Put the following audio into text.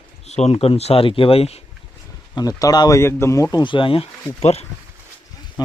સોનકંસારી કહેવાય. અને તળાવ એકદમ મોટું છે અહીંયા ઉપર.